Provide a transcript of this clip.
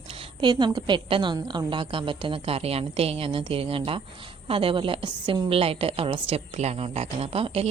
അപ്പോൾ ഇത് നമുക്ക് പെട്ടെന്ന് ഉണ്ടാക്കാൻ പറ്റുന്ന കറിയാണ്. തേങ്ങയൊന്നും തിരുങ്ങണ്ട, അതേപോലെ സിമ്പിളായിട്ട് ഉള്ള സ്റ്റെപ്പിലാണ് ഉണ്ടാക്കുന്നത്. അപ്പം.